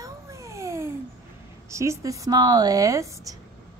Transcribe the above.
Going? She's the smallest.